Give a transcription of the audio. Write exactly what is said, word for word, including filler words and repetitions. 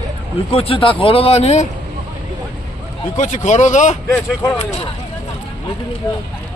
위코치 다 걸어가니? 위코치 걸어가? 네, 저희 걸어가려고요.